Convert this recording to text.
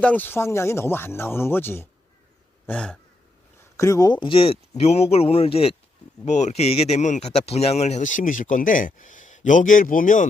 당 수확량이 너무 안 나오는 거지. 예. 그리고 이제 묘목을 오늘 이제 뭐 이렇게 얘기되면 갖다 분양을 해서 심으실 건데, 여기를 보면.